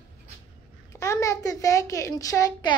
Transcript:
I'm at the vet getting checked